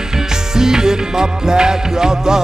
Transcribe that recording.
See it, my black brother.